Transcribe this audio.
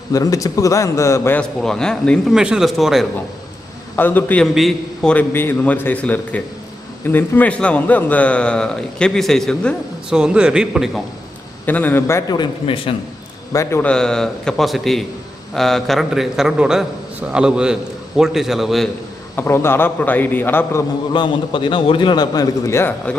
இந்த ரெண்டு சிப்புக்கு தான் இந்த பயாஸ் போடுவாங்க. இந்த இன்ஃபர்மேஷன் இதில் ஸ்டோர் ஆகிருக்கும். அது வந்து 2 MB 4 MB இந்த மாதிரி சைஸில் இருக்குது. இந்த இன்ஃபர்மேஷன்லாம் வந்து அந்த கேபிஎஸ்ஐசி வந்து ஸோ வந்து ரீட் பண்ணிக்கும். என்னென்ன பேட்டரியோட இன்ஃபர்மேஷன், பேட்டரியோட கெப்பாசிட்டி, கரண்ட்டோட அளவு, வோல்டேஜ் அளவு, அப்புறம் வந்து அடாப்டரோட ஐடி. அடாப்டர்லாம் வந்து பார்த்திங்கன்னா ஒரிஜினல் அடாப்டர்லாம் இருக்குது இல்லையா, அதுக்கெல்லாம்.